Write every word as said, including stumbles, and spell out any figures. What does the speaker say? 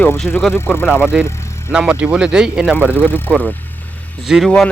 অবশ্যই যোগাযোগ করবেন। আমাদের নাম্বারটি বলে দেই, এই নাম্বারে যোগাযোগ করবেন, জিরো ওয়ান।